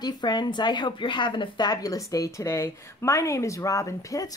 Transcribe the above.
Friends, I hope you're having a fabulous day today. My name is Robin Pitts.